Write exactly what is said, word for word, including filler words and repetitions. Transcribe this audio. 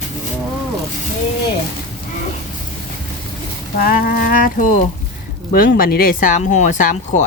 โอ้เฮ้ ว้าโธ่ เบิ้งบัดนี้ได้สามห่อสามขอด.